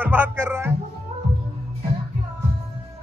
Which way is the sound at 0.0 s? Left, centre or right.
Centre.